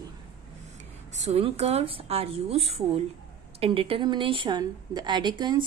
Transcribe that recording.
Sewing curves are useful in determination the adequacy.